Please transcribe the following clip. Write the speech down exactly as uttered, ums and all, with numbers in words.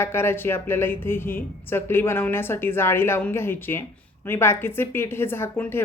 आकाराची आपल्याला इथे ही चकली बनवण्यासाठी जाळी लावून घ्यायची आहे आणि बाकीचे पीठ हे झाकून ठेव.